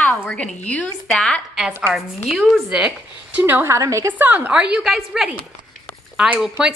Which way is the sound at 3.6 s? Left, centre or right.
Right.